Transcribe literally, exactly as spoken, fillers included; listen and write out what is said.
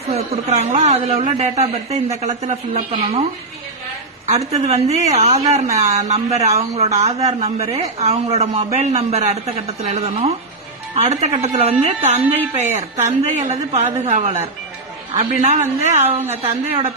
கொடுக்குறாங்களோ அதுல உள்ள டேட் ஆஃப் பர்த்தை இந்த களத்துல ஃபில்அப் பண்ணணும். அடுத்தது வந்து ஆதார் நம்பர், அவங்களோட ஆதார் நம்பரு, அவங்களோட மொபைல் நம்பர் அடுத்த கட்டத்தில் எழுதணும். அடுத்த கட்டத்தில் வந்து தந்தை பெயர், தந்தை அல்லது பாதுகாவலர் அப்படின்னா வந்து அவங்க தந்தையோட.